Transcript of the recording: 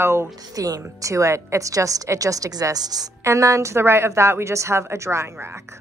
theme to it. It just exists. And then to the right of that, we just have a drying rack.